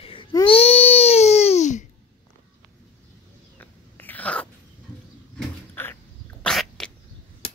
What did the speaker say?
Ні.